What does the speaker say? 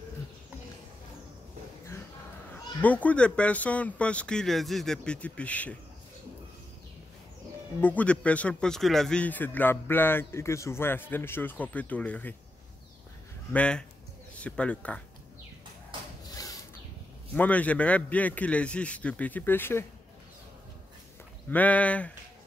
Beaucoup de personnes pensent qu'il existe des petits péchés. Beaucoup de personnes pensent que la vie, c'est de la blague et que souvent il y a certaines choses qu'on peut tolérer. Mais ce n'est pas le cas. Moi-même, j'aimerais bien qu'il existe de petits péchés. Mais